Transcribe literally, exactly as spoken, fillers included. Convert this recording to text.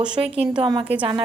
অবশ্যই কিন্তু আমাকে জানাবে।